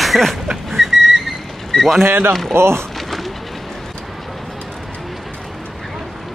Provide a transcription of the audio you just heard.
One-hander. Oh.